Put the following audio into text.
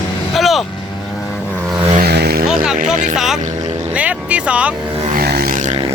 ฮัลโหล พบกับช่วงที่2 race ที่2